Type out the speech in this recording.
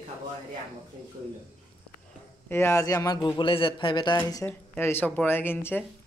খাব হেৰি আনবক্সিং কৰি লওঁ। এয়া আজি আমাৰ গ্ৰুপলৈ Z5 এটা আহিছে। এয়া ঋষভ বৰাই কিনিছে।